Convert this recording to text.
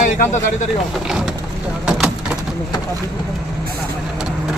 এখান থেকে দাঁড়িয়ে দাঁড়িয়ে।